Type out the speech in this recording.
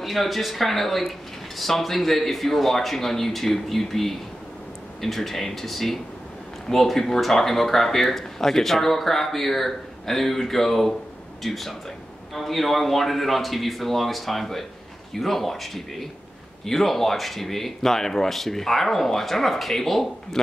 You know, just kind of like something that if you were watching on YouTube, you'd be entertained to see. Well, people were talking about craft beer. I get you. Talk about craft beer, and then we would go do something. You know, I wanted it on TV for the longest time, but you don't watch TV. You don't watch TV. No, I never watch TV. I don't watch. I don't have cable. No.